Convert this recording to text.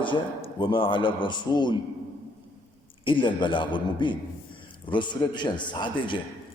Ve mâ aler rasûl illel belâgul mubîn. Resul'e düşen sadece.